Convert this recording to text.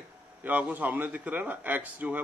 ये आपको सामने दिख रहा है ना, एक्स जो है।